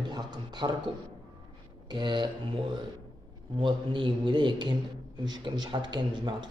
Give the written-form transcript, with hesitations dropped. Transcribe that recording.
بالحق نتحركوا كمواطني ولاية كاملة، مش حتى كان جماعة.